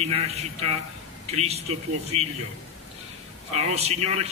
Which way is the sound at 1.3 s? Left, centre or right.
Centre.